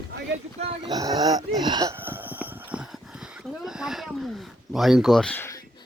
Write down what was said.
ভয়ঙ্কর।